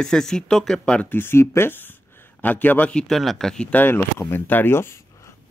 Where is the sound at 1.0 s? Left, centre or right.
Left.